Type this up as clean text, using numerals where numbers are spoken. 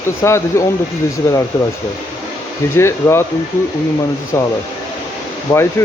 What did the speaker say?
Sadece 19 desibel arkadaşlar. Gece rahat uyku uyumanızı sağlar. Wi-Fi.